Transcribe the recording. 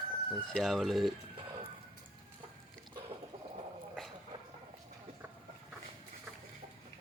சேவல்.